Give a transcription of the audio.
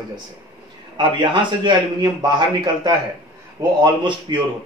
वजह से। अब यहां से जो एल्यूमिनियम बाहर निकलता है वो ऑलमोस्ट प्योर होता है।